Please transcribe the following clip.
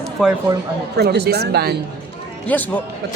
For ano. From this band. Yes po.